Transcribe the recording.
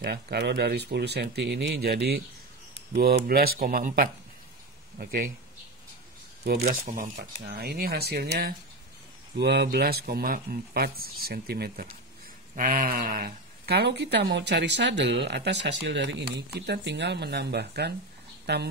Ya, kalau dari 10 cm ini jadi 12,4. Oke. 12,4. Nah, ini hasilnya 12,4 cm. Nah, kalau kita mau cari saddle atas hasil dari ini, kita tinggal menambahkan tambah.